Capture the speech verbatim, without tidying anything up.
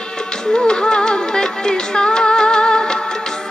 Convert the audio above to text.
मोहब्बत का।